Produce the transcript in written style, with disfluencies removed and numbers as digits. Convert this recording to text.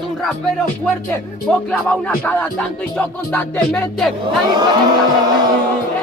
Un rapero fuerte, vos clava una cada tanto y yo constantemente. La diferencia es que